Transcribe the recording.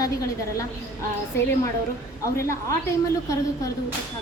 ಭಕ್ತಾದಿಗಳಿದಾರಲ್ಲ, ಸೇವೆ ಮಾಡೋರು, ಅವರೆಲ್ಲ ಆ ಟೈಮಲ್ಲೂ ಕರೆದು ಕರೆದು ಊಟಕ್ಕೆ.